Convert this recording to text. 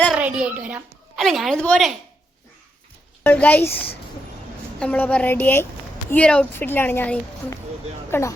Ready ആയിട്ട് വരാം. അല്ല, ഞാനിത് പോരെ. ഗൈസ്, നമ്മളപ്പോൾ റെഡിയായി. ഈ ഒരു ഔട്ട്ഫിറ്റിലാണ് ഞാൻ കണ്ടോ.